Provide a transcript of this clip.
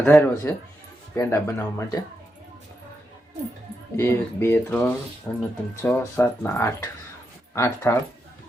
વધાર્યો છે પેંડા બનાવવા માટે. 1, 2, 3, 3, 3, 6, 7 ના 8, 8 થાળ.